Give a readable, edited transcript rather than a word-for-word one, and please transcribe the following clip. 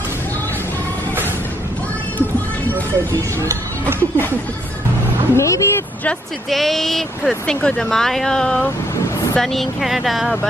Maybe it's just today because it's Cinco de Mayo, sunny in Canada, but